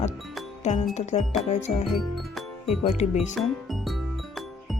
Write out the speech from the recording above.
त्यानंतर त्यात टाकायचं आहे 1 वाटी बेसन.